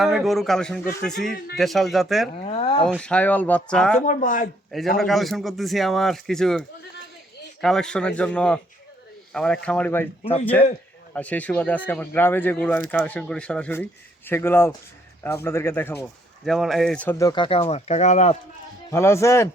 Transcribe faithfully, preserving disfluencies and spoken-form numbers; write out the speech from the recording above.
আমি গরু কালেকশন করতেছি দেশাল জাতের এবং সাইওয়াল বাচ্চা, এই জন্য কালেকশন করতেছি। আমার কিছু কালেকশনের জন্য আমার এক খামারি ভাই চাচ্ছে, আর সেই সুবাদে আজকে আমার গ্রামে যে গরু আমি কালেকশন করি সরাসরি সেগুলাও আপনাদেরকে দেখাবো। যেমন এই সদ্য কাকা, আমার কাকা আদাব, ভালো আছেন?